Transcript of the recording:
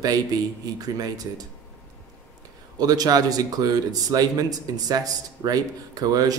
Baby he cremated. Other charges include enslavement, incest, rape, coercion.